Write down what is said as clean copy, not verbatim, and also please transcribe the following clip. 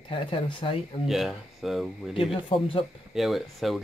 10 out of 10 I say, and yeah, so we give it a thumbs up. Yeah, so we're